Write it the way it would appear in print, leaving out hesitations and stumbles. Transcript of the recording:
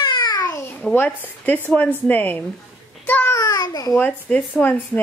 What's this one's name? Don. What's this one's name?